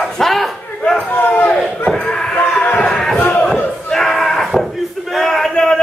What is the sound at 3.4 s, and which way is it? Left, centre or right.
Crowd, centre.